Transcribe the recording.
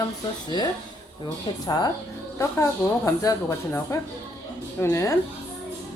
소스, 그리고 케찹, 떡하고 감자도 같이 나오고요. 이거는.